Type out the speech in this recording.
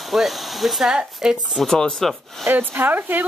What? What's that? What's all this stuff? It's power cable.